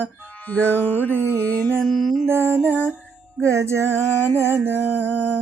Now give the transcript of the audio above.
Gauri Nandana Gajanana.